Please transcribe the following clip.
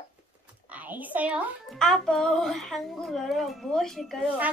알겠어요. Apple 한국어로 무엇일까요?